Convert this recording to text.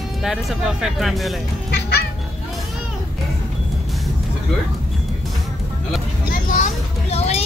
That is a perfect creme brulee. Is it good? My mom slowly.